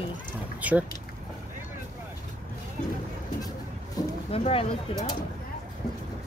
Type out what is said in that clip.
Sure. Remember I looked it up?